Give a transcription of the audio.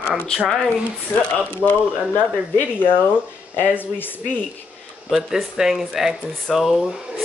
I'm trying to upload another video as we speak, but this thing is acting so